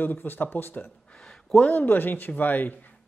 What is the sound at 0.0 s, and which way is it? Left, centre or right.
Speech, left.